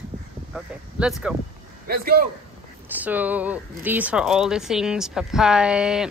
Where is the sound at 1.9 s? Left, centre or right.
Right.